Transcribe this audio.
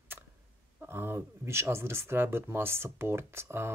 Which as described must support.